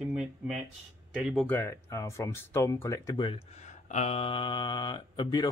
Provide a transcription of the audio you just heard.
Ultimate Match Terry Bogard from Storm Collectible. A bit of